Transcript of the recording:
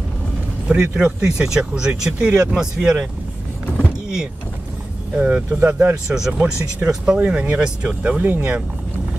При 3000 уже 4 атмосферы. И туда дальше уже больше 4,5 не растет давление.